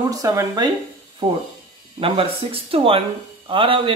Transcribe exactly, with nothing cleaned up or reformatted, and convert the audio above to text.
Root seven by four. Number sixth one, ஆறாவது.